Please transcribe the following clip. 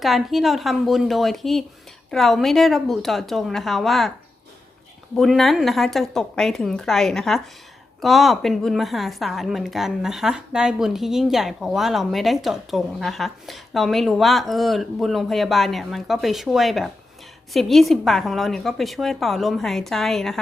การที่เราทำบุญโดยที่เราไม่ได้ระบุเจาะจงนะคะว่า บุญนั้นนะคะจะตกไปถึงใครนะคะ ก็เป็นบุญมหาศาลเหมือนกันนะคะ ได้บุญที่ยิ่งใหญ่เพราะว่าเราไม่ได้เจาะจงนะคะ เราไม่รู้ว่าบุญโรงพยาบาลเนี่ยมันก็ไปช่วยแบบ 10-20 บาทของเราเนี่ยก็ไปช่วยต่อลมหายใจนะคะ